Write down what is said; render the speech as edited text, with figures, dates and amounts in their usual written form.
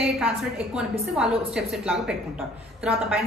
Transparent ఎక్కువ అనిపిస్తే వాళ్ళు స్టెప్స్ ఇట్లాగా పెట్టుకుంటారు. తర్వాత పైన.